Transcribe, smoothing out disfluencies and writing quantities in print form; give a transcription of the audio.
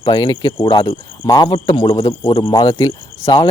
பயணிக்கக்கூடாது. மாவட்டம் முழுவதும் ஒரு மாதத்தில் சாலை.